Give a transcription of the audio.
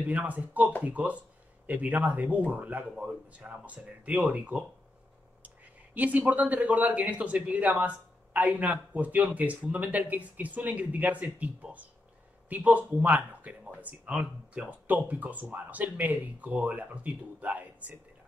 Epigramas escópticos, epigramas de burla, como mencionábamos en el teórico. Y es importante recordar que en estos epigramas hay una cuestión que es fundamental, que es que suelen criticarse tipos. Tipos humanos, queremos decir, ¿no? Digamos, tópicos humanos, el médico, la prostituta, etc.